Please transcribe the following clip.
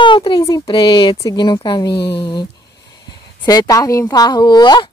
O trenzinho preto seguindo o caminho. Você tá vindo pra rua?